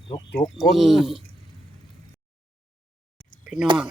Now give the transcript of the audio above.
จกจกก้น นี่ พี่น้อง